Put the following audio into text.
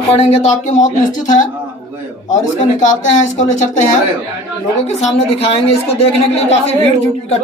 पड़ेंगे तो आपकी मौत निश्चित है। और इसको निकालते हैं, इसको ले चलते हैं, लोगों के सामने दिखाएंगे। इसको देखने के लिए काफी भीड़ जुट।